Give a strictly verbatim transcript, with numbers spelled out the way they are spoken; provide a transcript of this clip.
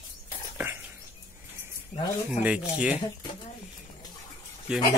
देखिए ये।